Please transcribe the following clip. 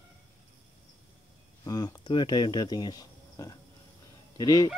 Itu ada yang udah tingis. Nah, jadi.